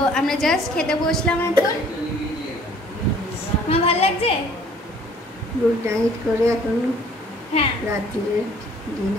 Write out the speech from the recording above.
আমরা জাস্ট খেতে বসলাম এখন। মা, ভালো লাগছে? গুড নাইট করে এখন। হ্যাঁ। রাত্রিরে।